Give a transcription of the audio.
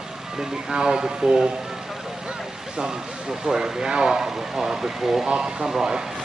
And in the hour before the hour before after sunrise.